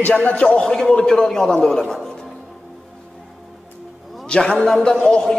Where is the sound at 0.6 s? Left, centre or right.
Centre.